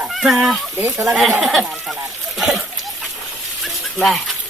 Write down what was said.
দেখি solar solar.